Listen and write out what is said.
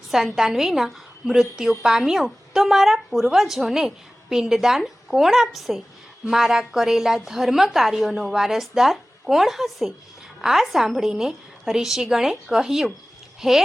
સંતાન વિના મૃત્યુ પામ્યો તો મારા પૂર્વજોને પિંડદાન કોણ આપશે? મારા કરેલા ધર્મ કાર્યોનો વારસદાર કોણ હશે? આ સાંભળીને ઋષિગણે કહ્યું, હે